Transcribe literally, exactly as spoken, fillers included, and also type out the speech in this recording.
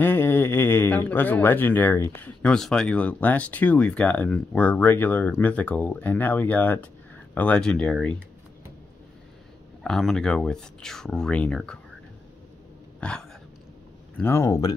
Hey, that's a legendary. You know what's funny? The last two we've gotten were regular mythical, and now we got a legendary. I'm gonna go with trainer card. Ah, no, but